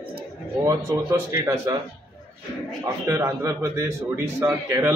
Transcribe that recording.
हो चवथो स्टेट आसा आफ्टर आंध्र प्रदेश, ओडिसा, केरला.